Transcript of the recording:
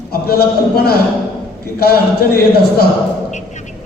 आपल्याला कल्पना आहे की काय अडचणी येत असतात.